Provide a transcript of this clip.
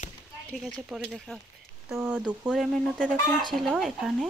ঠিক আছে, পরে দেখা হবে। তো দুপুরে মেনুতে দেখুন ছিল এখানে।